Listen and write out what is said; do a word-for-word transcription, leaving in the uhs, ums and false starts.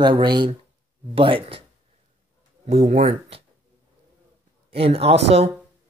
The rain, but we weren't. And also,